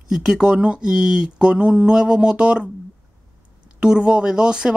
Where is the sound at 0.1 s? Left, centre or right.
Centre.